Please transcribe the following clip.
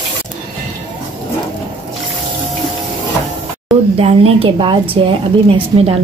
दूध डालने के बाद जो है अभी मैं इसमें डालूँ।